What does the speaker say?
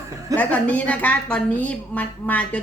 แล้วตอนนี้นะคะ ตอนนี้มาจน